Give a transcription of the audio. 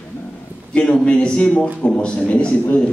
Que nos merecemos, como se merece todo.